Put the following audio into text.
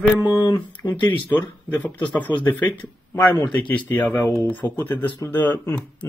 Avem un tiristor, de fapt ăsta a fost defect, mai multe chestii aveau făcute destul de...